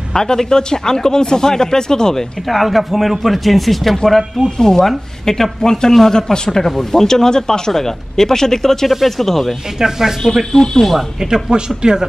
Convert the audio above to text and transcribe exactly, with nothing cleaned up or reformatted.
আরেকটা দেখতে পাচ্ছি আনকমন সোফা, এটা প্রাইস কত হবে? এটা আলগা ফোমের উপরে চেন সিস্টেম করা two two one, এটা পঞ্চান্ন হাজার পাঁচশো টাকা পড়বে। পঞ্চান্ন হাজার পাঁচশো টাকা। এ পাশে দেখতে পাচ্ছি এটা প্রাইস কত হবে? এটার প্রাইস পড়বে two two one, এটা পঁয়ষট্টি হাজার।